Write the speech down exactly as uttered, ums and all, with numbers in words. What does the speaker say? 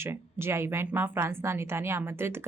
જે આ ઇવેન્ટમાં ફ્રાન્સના નેતાને આમંત્રિત.